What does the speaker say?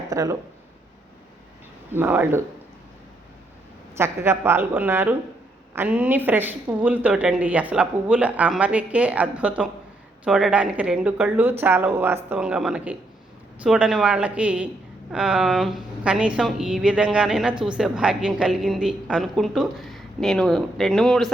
యాత్రలో మా వాళ్ళు చక్కగా పాల్గొన్నారు. అన్నీ ఫ్రెష్ పువ్వులతోటండి. అసలు ఆ పువ్వుల అమరికే అద్భుతం. చూడడానికి రెండు కళ్ళు చాలా వాస్తవంగా మనకి చూడని వాళ్ళకి కనీసం ఈ విధంగానైనా చూసే భాగ్యం కలిగింది అనుకుంటూ నేను 2-3.